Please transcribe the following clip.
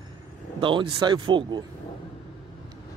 Da onde sai o fogo.